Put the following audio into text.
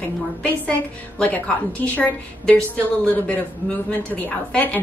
More basic, like a cotton t-shirt, there's still a little bit of movement to the outfit and